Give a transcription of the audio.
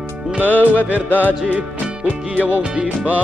Não é verdade o que eu ouvi falar.